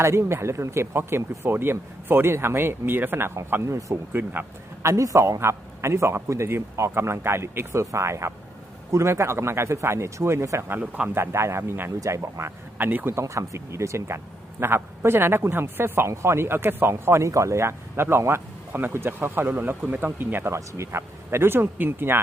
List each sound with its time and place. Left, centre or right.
0.0 s speech: right
4.1 s a man's voice: right
4.9 s speech: right
10.7 s speech: centre
11.1 s speech: right
12.8 s speech: right
13.1 s speech: right